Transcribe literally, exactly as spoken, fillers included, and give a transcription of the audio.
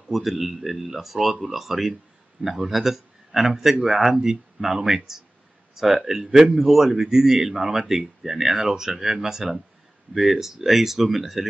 اقود ال- الافراد والاخرين نحو الهدف. أنا محتاج يبقى عندي معلومات، فال BIM هو اللي بيديني المعلومات دي. يعني أنا لو شغال مثلا باي أسلوب من الأساليب.